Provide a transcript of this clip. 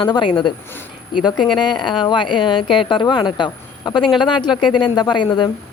എന്ന് പറയുന്നത്. ഇതൊക്കെ ഇങ്ങനെ കേട്ടറിവാണ് കേട്ടോ. അപ്പോൾ നിങ്ങളുടെ നാട്ടിലൊക്കെ ഇതിനെന്താ പറയുന്നത്?